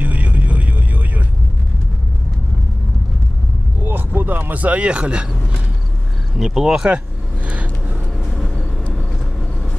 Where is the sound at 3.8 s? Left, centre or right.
Right.